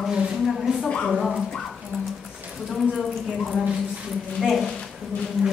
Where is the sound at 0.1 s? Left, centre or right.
Centre.